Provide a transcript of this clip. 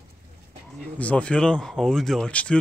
Зафира, Audi A4.